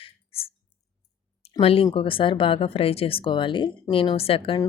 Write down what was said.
మళ్ళీ ఇంకొకసారి బాగా ఫ్రై చేసుకోవాలి. నేను సెకండ్.